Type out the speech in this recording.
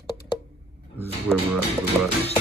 This is where we're at with the racks.